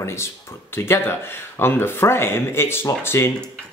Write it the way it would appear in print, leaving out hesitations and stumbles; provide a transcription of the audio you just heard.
When it's put together. On the frame, it slots in.